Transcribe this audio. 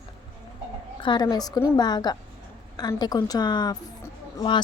కారం వేసుకుని బాగా అంటే కొంచెం.